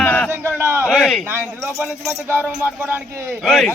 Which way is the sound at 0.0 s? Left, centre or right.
Left.